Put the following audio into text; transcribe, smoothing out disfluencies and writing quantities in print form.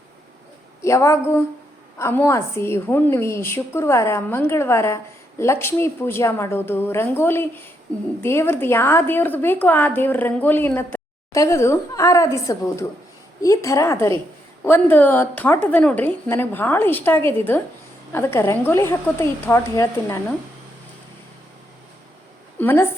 ಯಾವಾಗೂ ಅಮಾವಾಸ್ಯೆ, ಹುಣ್ಣಿಮೆ, ಶುಕ್ರವಾರ, ಮಂಗಳವಾರ ಲಕ್ಷ್ಮೀ ಪೂಜೆ ಮಾಡೋದು, ರಂಗೋಲಿ ದೇವ್ರದ್ದು ಯಾವ ದೇವ್ರದ್ದು ಬೇಕೋ ಆ ದೇವ್ರ ರಂಗೋಲಿಯನ್ನು ತೆಗೆದು ಆರಾಧಿಸಬಹುದು. ಈ ಥರ ಅದ ರೀ. ಒಂದು ಥಾಟ್ ಅದ ನೋಡ್ರಿ, ನನಗೆ ಭಾಳ ಇಷ್ಟ ಆಗ್ಯದ ಇದು. ಅದಕ್ಕೆ ರಂಗೋಲಿ ಹಾಕೋತ ಈ ಥಾಟ್ ಹೇಳ್ತೀನಿ ನಾನು. ಮನಸ್ಸು.